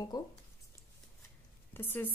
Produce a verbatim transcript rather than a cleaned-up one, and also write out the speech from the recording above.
This is